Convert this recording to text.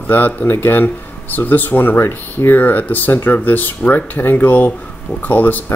That, and again, so this one right here at the center of this rectangle, we'll call this